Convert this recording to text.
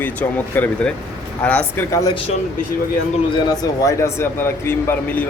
চমৎকারের ভিতরে। আর আজকের কালেকশন বেশিরভাগই অ্যান্ডালুজিয়ান আছে, হোয়াইট আছে, আপনারা ক্রিম বার মিলি।